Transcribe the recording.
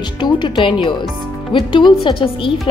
2 to 10 years. With tools such as